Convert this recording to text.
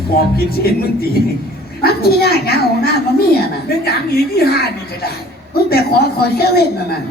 ปอบกินเส้นมึงตี มันที่ยากนะของน้ำมันมีอะนะ เป็นอย่างอีกที่ห้านี่จะได้ มึงไปขอเซเว่นน่ะนะ